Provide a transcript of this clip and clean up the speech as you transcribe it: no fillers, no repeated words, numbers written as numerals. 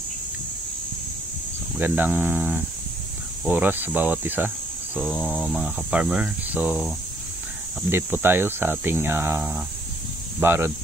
So, magandang oras sa bawat isa. So mga ka-farmer, so update po tayo sa ating borrowed.